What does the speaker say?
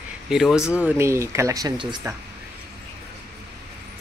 ఈరోజు నీ కలెక్షన్ చూస్తా.